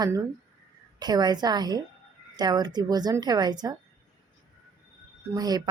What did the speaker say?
बांधून ठेवायचं आहे, त्यावरती वजन ठेवायचं. मग हे.